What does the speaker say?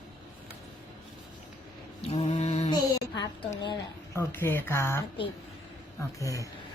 อืม นี่พับตรงนี้แหละ โอเคครับ ติด โอเค